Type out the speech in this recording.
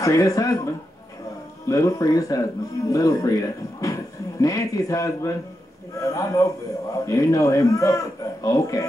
Frida's husband. Little Frida's husband. Little Frida. Nancy's husband. And I know Bill. You know him. Okay.